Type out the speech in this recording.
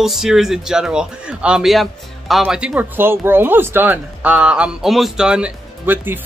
Series in general. Yeah, I think we're close. We're almost done. I'm almost done with the